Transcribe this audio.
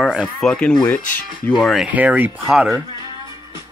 A fucking witch. You are a Harry Potter.